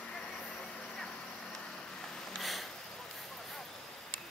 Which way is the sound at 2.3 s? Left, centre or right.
Centre.